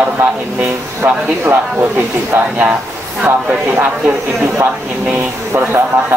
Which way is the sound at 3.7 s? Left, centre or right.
Right.